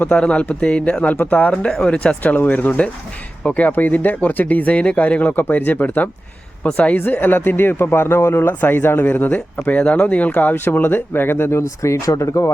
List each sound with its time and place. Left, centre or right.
0.0 s speech: centre
10.5 s speech: left